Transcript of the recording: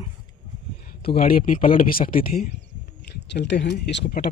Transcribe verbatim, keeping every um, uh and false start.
तो गाड़ी अपनी पलट भी सकती थी। चलते हैं इसको फटाफट।